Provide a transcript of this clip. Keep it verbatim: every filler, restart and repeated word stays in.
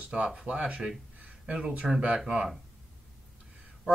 Stop flashing and it'll turn back on. Or